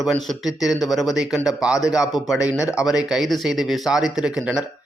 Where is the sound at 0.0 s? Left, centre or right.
Centre.